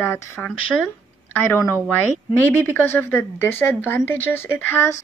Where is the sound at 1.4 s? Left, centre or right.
Left.